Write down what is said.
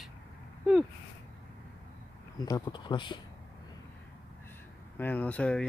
¿Dónde está el puto flash? Bueno, no se ve bien.